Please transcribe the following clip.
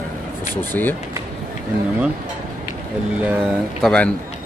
خصوصية، إنما طبعا.